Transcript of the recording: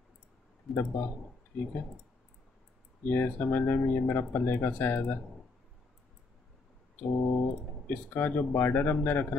डब्बा, ठीक है। ये समझ लें ये मेरा पल्ले का साइज़ है। तो इसका जो बॉर्डर हमने रखना।